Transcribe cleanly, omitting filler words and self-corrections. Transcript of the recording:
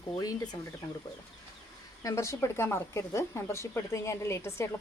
കോഴീന്റെ sound ഇട്ട് അങ്ങോട്ട് പോയത്. മെമ്പർഷിപ്പ് എടുക്കാൻ മറക്കരുത്. മെമ്പർഷിപ്പ് എടുത്ത് കഴിഞ്ഞാൽ എന്റെ ലേറ്റസ്റ്റ് ആയിട്ടുള്ള.